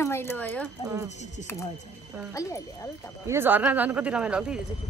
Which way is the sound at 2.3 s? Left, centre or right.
Centre.